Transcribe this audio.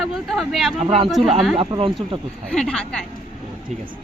বলতে হবে এমন কোনো কথা না। আপনার অঞ্চলটা কোথায়? ঢাকায়। ও, ঠিক আছে।